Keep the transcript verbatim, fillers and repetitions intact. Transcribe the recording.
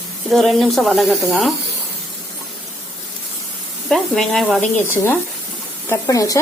இது ஒரு ரெண்டு நிமிஷம் வதங்கட்டுங்க. இப்போ வெங்காயம் வதங்கிடுச்சுங்க. கட் பண்ணி வச்ச.